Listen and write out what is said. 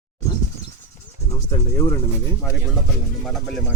నమస్తే అండి, ఏ ఊరండి మీది? మాది గుళ్ళపల్లి అండి, మఠంపల్లి.